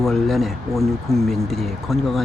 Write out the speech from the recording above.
6월 내내 온 국민들이 건강한.